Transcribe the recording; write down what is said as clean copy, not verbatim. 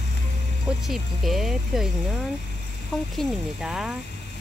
꽃이 이쁘게 피어있는 펑킨입니다.